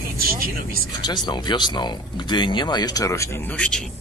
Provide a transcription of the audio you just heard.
Wczesną wiosną, gdy nie ma jeszcze roślinności,